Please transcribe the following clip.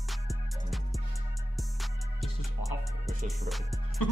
This is awful. This is really.